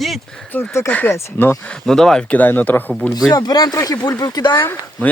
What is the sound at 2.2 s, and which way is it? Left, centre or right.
Speech, left.